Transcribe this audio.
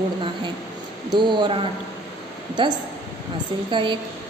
जोड़ना है। 2 और 8 10, हासिल का 1।